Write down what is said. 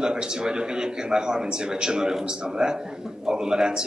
Budapesti vagyok egyébként, már 30 éve Csömörön húztam le, agglomeráció.